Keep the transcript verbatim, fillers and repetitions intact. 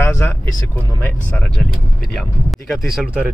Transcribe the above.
Casa e secondo me sarà già lì, vediamo. Dimenticato di salutare.